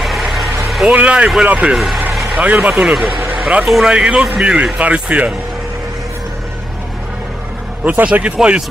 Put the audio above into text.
ონლაინ ყველაფერი. აგერ ბატონებო, რატო უნდა იყიდოთ მილი ხარისხიანი? როცა შეკითხვა.